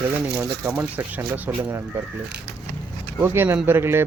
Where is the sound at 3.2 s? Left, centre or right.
Right.